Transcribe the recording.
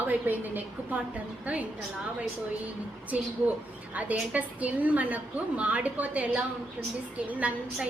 అయిపోయింది, neck part అంతా ఇంత లావ్ అయిపోయి ఇచ్చింగు. అదేంటో స్కిన్ మనకు మాడిపోతే ఎలా ఉంటుంది, స్కిన్ అంతా.